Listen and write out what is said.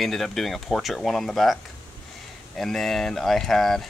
Ended up doing a portrait one on the back. And then I had